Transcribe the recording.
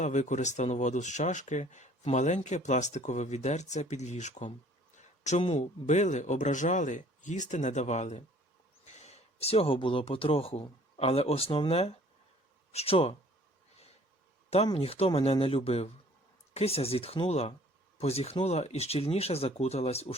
Використану воду з чашки в маленьке пластикове відерце під ліжком. Чому били, ображали, їсти не давали? Всього було потроху, але основне що? Там ніхто мене не любив. Кися зітхнула, позіхнула і щільніше закуталась у.